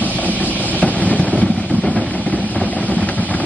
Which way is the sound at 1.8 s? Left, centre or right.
Left.